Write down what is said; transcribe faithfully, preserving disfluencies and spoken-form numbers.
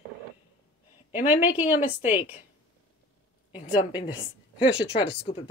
Am I making a mistake in dumping this? I should try to scoop it